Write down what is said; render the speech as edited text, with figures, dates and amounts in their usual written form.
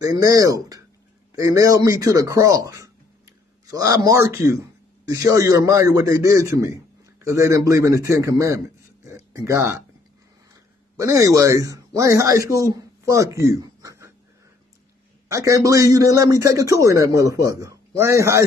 They nailed me to the cross. So I marked you to show you a reminder what they did to me, because they didn't believe in the Ten Commandments and God. But anyways, Wayne High School, fuck you. I can't believe you didn't let me take a tour in that motherfucker. Wayne High